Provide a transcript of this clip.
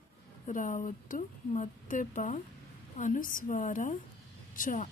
ರಾವತ್ತು ಮತ್ತೆ ಪ ಅನುಸ್ವಾರ ಚ.